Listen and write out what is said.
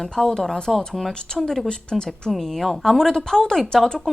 파우더라서 정말 추천드리고 싶은 제품이에요. 아무래도 파우더 입자가 조금